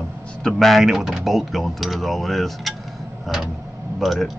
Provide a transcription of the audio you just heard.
It's a magnet with a bolt going through it is all it is. But it